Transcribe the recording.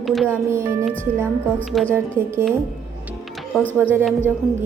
গুলো আমি এনেছিলাম কক্সবাজার থেকে। কক্সবাজারে আমি যখন